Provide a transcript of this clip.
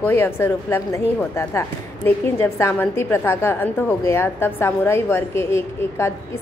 कोई अवसर उपलब्ध नहीं होता था। लेकिन जब सामंती प्रथा का अंत हो गया तब सामुराई वर्ग के एक।